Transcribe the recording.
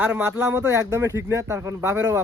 আর মাতলা মতো একদমই ঠিক না, তার কারণ বাপেরও বাপ।